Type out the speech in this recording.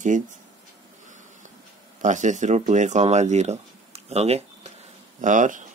Is passes through 2a comma 0, okay, or.